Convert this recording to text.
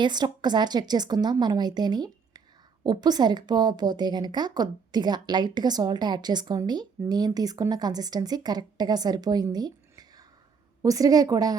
Taste ఒక్కసారి check చేసుకుందాం మనమైతేని. ఉప్పు సరిపోకపోతే కనుక కొద్దిగా లైట్గా సాల్ట్ యాడ్ చేసుకోండి. నేను తీసుకున్న కన్సిస్టెన్సీ కరెక్ట్గా సరిపోయింది. ఉసిరికాయ కూడా.